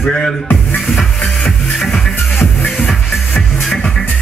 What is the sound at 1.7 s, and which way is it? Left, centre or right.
Music, centre.